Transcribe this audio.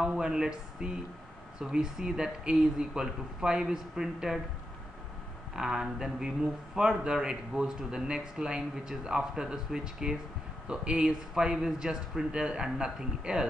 And let's see. So we see that a is equal to 5 is printed, and then we move further, it goes to the next line, which is after the switch case. So a is 5 is just printed and nothing else.